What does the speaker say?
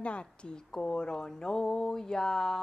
Ngāti Koronoia.